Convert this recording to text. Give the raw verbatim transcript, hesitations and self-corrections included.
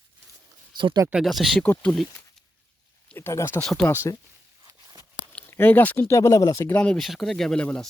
ছোট্ট একটা গাছের শিকড় তুলি, এটা গাছটা ছোট আছে। এই গাছ কিন্তু অ্যাভেলেবেল আছে গ্রামে, বিশেষ করে অ্যাভেলেবেল আছে।